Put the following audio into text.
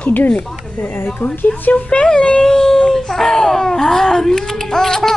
Keep doing it. I gonna get your belly.